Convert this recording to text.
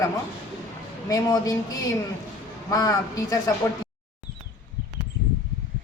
మేము దీనికి మా టీచర్ సపోర్ట్.